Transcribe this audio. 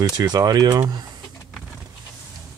Bluetooth audio.